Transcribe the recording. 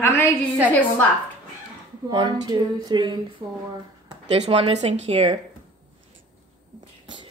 How many did you say were left? 1, 2, 3, 4. There's one missing here.